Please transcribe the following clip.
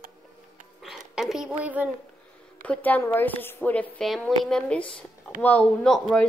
And people even put down roses for their family members. Well, not roses.